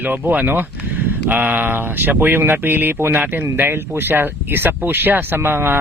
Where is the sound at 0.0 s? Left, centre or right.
Right.